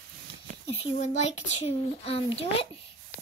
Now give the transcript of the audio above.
If you would like to do it.